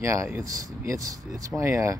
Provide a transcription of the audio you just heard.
Yeah, it's my